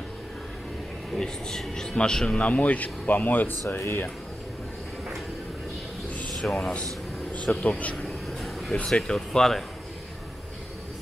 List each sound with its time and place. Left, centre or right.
1.1 s a man's voice: centre; by 3.5 s left
6.3 s speech: centre
7.3 s speech: left
8.4 s a sound: centre
8.7 s a man's voice: centre